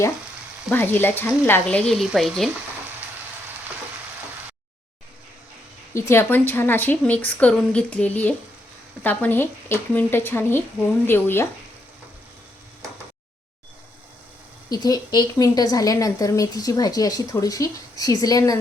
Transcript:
या भाजीला छान लागल्या गेली पाहिजे. इथे आपण छान अशी मिक्स करून घेतलेली आहे. आता आपण हे 1 मिनटं छान ही होऊन देऊया. इथे 1 मिनटं झाल्यानंतर मेथीची भाजी अशी थोडीशी शिजल्यानंतर.